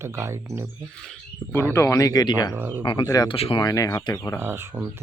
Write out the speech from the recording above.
একটা গাইড নেবে। পুরোটা অনেক এরিয়া, আমাদের এত সময় নেই হাতে ঘোরা। আর শুনতে।